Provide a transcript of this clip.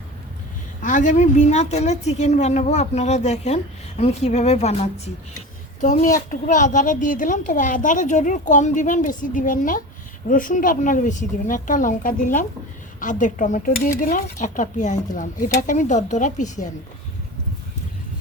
আজ আমি বিনা তেলে চিকেন বানাবো, আপনারা দেখেন আমি কিভাবে বানাচ্ছি। তো আমি এক টুকরো আদাটা দিয়ে দিলাম, তবে আদাটা জরুর কম দিবেন, বেশি দিবেন না। রসুনটা আপনারা বেশি দিবেন। একটা লঙ্কা দিলাম, অর্ধেক টমেটো দিয়ে দিলাম, একটা পেঁয়াজ দিলাম। এটাকে আমি দরদরা পিষিয়ে আনবো।